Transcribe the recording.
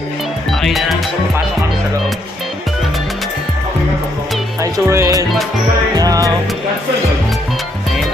Okay na, so papasok kami sa loob. Hi, Churen. Now. Ayun.